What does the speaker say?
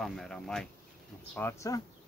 Camera mai în față.